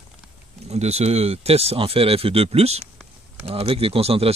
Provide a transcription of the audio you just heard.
De ce test en fer Fe2+, avec des concentrations.